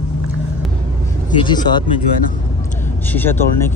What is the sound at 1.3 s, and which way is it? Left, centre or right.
Speech, centre.